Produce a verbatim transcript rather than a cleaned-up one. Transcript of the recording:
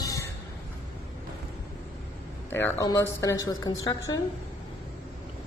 They are almost finished with construction.